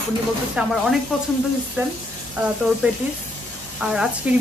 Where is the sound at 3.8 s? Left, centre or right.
Centre.